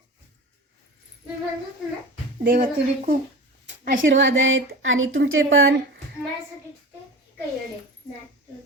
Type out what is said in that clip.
मी म्हणत होतो ना. देवाचे बी खूप आशीर्वाद आहेत आणि तुमचे पण. माझ्यासाठी ते काही येडे. नाही.